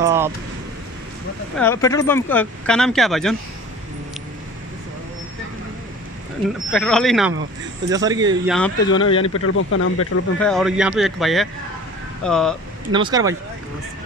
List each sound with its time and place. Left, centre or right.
0.0 s a sound: centre
1.6 s speech: centre
6.7 s speech: centre
7.9 s speech: centre
8.5 s speech: centre
8.8 s speech: centre
9.3 s speech: left
10.4 s speech: centre
12.9 s speech: centre